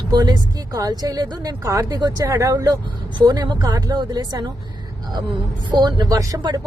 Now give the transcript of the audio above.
పోలీస్కి కాల్ చేయలేదు. నేను కార్ దిగొచ్చే హడావుల్లో ఫోన్ ఏమో కార్లో వదిలేశాను. ఫోన్ వర్షం పడిపో.